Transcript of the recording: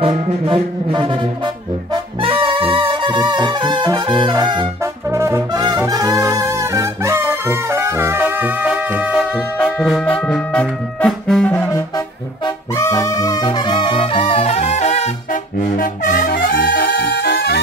(no speech)